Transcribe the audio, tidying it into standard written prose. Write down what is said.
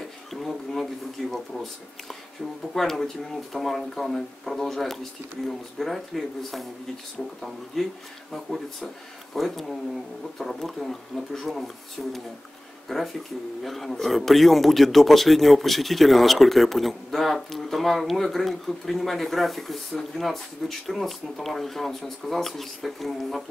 И многие-многие другие вопросы. Буквально в эти минуты Тамара Николаевна продолжает вести прием избирателей. Вы сами видите, сколько там людей находится. Поэтому вот работаем в напряженном сегодня графике. Я думаю, что... Прием будет до последнего посетителя, насколько я понял. Да, Тамара, мы принимали график с 12 до 14, но Тамара Николаевна сегодня сказала, в связи с таким наплывом.